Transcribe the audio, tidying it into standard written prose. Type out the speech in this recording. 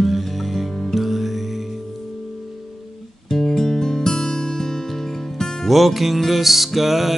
Night, walking the sky.